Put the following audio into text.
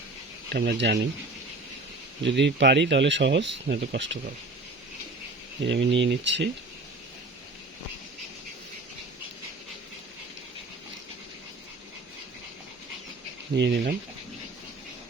এটা আমরা জানি। যদি পারি তাহলে সহজ, নয়তো কষ্টকর। এই আমি নিয়ে নিচ্ছি। নিয়ে নিলাম।